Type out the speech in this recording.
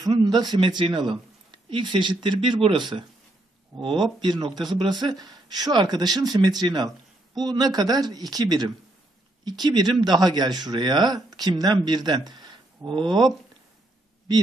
Şunun da simetriğini alalım. X eşittir 1 burası. Hop, bir noktası burası. Şu arkadaşın simetriğini al. Bu ne kadar? 2 birim. 2 birim daha gel şuraya. Kimden? 1'den. Hop.